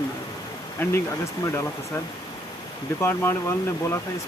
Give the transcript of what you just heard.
Ending अगस्त में डाला था सर। डिपार्टमेंट वालों ने बोला था इस।